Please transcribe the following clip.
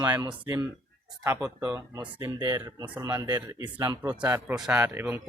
মুসলিম স্থাপত্য, মুসলমানদের ইসলাম প্রচার প্রসার এবং।